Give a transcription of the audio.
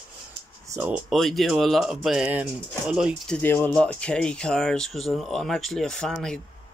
So I do a lot of, I like to do a lot of K cars because I'm actually a fan of